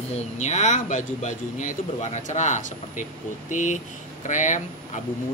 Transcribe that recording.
Umumnya baju-bajunya itu berwarna cerah seperti putih, krem, abu.